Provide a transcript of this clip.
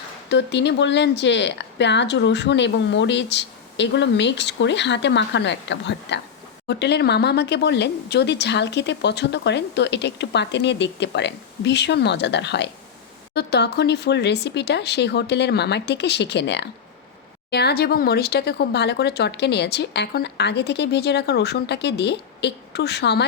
তো তিনি বললেন যে পেঁয়াজ, রসুন এবং মরিচ এগুলো মিক্স করে হাতে মাখানো একটা ভর্তা। হোটেলের মামা আমাকে বললেন যদি ঝাল খেতে পছন্দ করেন তো এটা একটু পাতে নিয়ে দেখতে পারেন, ভীষণ মজাদার হয়। তো তখনই ফুল রেসিপিটা সেই হোটেলের মামার থেকে শিখে নেয়া। পেঁয়াজ এবং মরিচটাকে খুব ভালো করে চটকে নিয়েছি। এখন আগে থেকে ভেজে রাখা রসুনটাকে দিয়ে একটু সময়।